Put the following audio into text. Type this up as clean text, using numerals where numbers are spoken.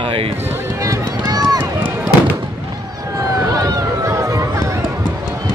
Nice.